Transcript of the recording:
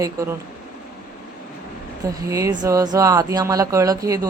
हे करून. तर हे जवळजवळ आधी आम्हाला कळलं की हे.